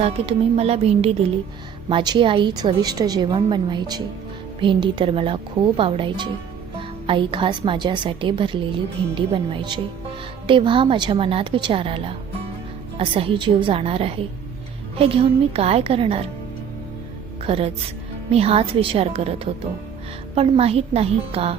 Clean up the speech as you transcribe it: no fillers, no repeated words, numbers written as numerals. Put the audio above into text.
की तुम्ही मला भेंडी दिली. माझी आई चविष्ट जेवण बनवायची. भेंडी तर मला खूप आवडायची. आई खास माझ्यासाठी भरलेली भेंडी बनवायची. तेव्हा माझ्या मनात विचार आला, असाही जीव जाणार आहे, हे घेऊन मी काय करणार? खरंच मी हाच विचार करत होतो, पण माहीत नाही का.